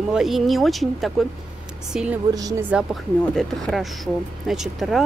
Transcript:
И не очень такой сильно выраженный запах меда. Это хорошо. Значит,